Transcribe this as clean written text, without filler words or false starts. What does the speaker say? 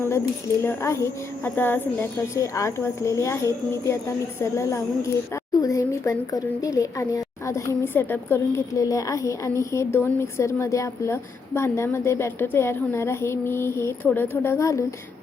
चांगलं भिजलेलं आहे. आता संध्याकाळचे 8 वाजलेले आहेत. मी ते आता मिक्सरला लावून घेत. दूध हे मी बंद करून दिले आणि आता हे मी सेटअप करून घेतलेले आहे आणि हे दोन मिक्सरमध्ये आपलं भांड्यामध्ये बॅटर तयार होणार आहे. मी हे थोडं थोडं घालून.